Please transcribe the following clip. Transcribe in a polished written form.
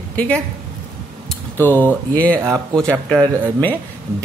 ठीक है, तो ये आपको चैप्टर में।